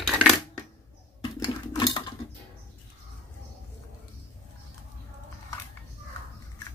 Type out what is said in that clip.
(no speech)